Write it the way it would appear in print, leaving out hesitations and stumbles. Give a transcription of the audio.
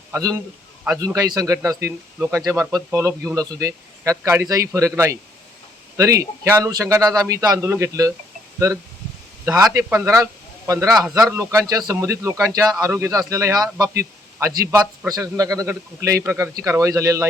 अजून अजून काही संघटना असतील, लोकांच्या मार्फत फॉलोअप घेऊन असू दे, ह्यात काडीचाही फरक नाही. तरी ह्या अनुषंगानं आज आम्ही इथं आंदोलन घेतलं तर 10 ते 15 15,000 लोकांच्या, संबंधित लोकांच्या आरोग्याचा असलेल्या ह्या बाबतीत अजिबात प्रशासनाकडे कुठल्याही प्रकारची कारवाई झालेली नाही.